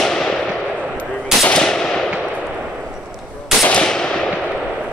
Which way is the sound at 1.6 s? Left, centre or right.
Centre.